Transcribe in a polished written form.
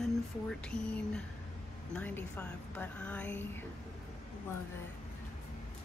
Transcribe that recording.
$14.95, but I love it.